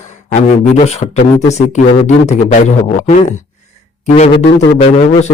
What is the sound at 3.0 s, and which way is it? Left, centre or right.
Speech, left.